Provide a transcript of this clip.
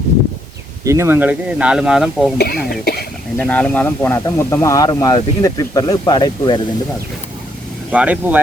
இன்னும் எங்களுக்கு 4 மாதம் போகும்போது நாங்கள் எதிர்பார்க்கலாம். இந்த 4 மாதம் போனால் தான் மொத்தமாக 6 மாதத்துக்கு இந்த ட்ரிப்பரில் இப்போ அடைப்பு வருதுன்னு பார்க்குறோம். இப்போ அடைப்பு.